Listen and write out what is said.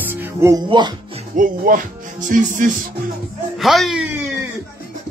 Wowa, wowa, 6 6. Hi.